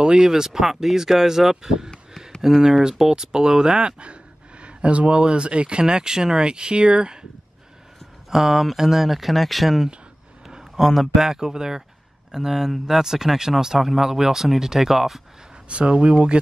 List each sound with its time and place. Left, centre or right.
0.0 s speech: right
0.3 s speech: centre
8.3 s speech: centre
11.1 s speech: centre
15.7 s speech: right